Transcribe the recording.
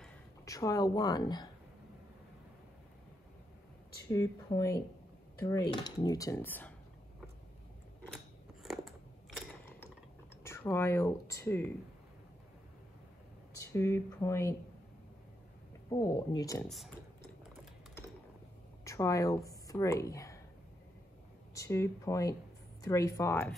Trial 1, 2.3 newtons. Trial 2, 2.4 newtons. Trial 3, 2.35.